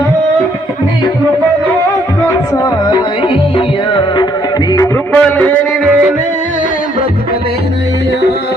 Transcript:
నీ కృప నాకు చాలయ్యా, నీ కృప లేనిదేనే బ్రతకలేనయ్యా.